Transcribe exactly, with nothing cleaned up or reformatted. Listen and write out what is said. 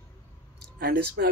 And इसमें।